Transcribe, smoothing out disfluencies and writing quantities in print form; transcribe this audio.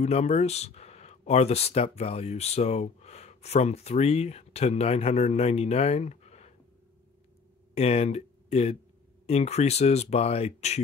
Numbers are the step values. So from 3 to 999, and it increases by 2.